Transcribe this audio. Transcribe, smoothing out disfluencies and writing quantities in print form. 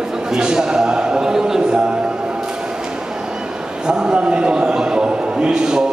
西方北風山3段目トーナメント優勝。